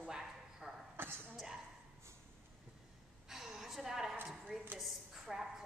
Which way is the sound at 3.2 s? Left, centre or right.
Centre.